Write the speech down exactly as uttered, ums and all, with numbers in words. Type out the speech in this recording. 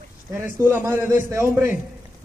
¿Eres tú la madre de este hombre?